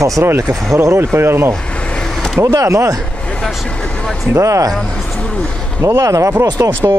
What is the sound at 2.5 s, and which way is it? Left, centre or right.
Speech, right.